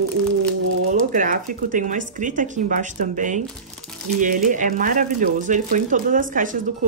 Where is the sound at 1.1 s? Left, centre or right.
Centre.